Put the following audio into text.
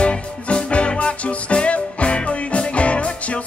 You better watch your step, or you're gonna get hurt yourself.